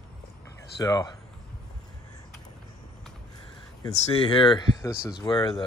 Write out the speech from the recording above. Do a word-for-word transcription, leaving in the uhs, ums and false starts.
So you can see here, this is where the